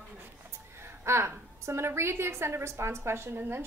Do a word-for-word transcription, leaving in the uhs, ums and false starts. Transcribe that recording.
Um, so I'm gonna read the extended response question and then